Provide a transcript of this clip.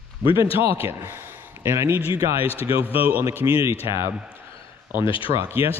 We've been talking, and I need you guys to go vote on the community tab on this truck. Yes,